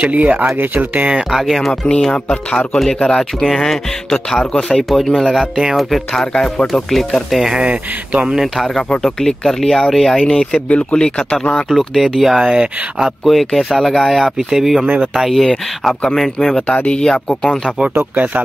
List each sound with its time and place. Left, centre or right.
0.0 s speech: right
1.3 s speech: centre
2.2 s speech: left
3.1 s speech: centre
4.7 s speech: centre
7.3 s speech: centre
7.6 s speech: right
9.0 s speech: centre
10.7 s speech: left
11.7 s speech: centre
12.4 s speech: centre
13.2 s speech: centre
16.6 s speech: left
16.9 s speech: centre